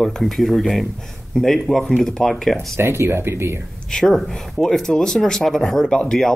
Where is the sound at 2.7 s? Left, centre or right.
Right.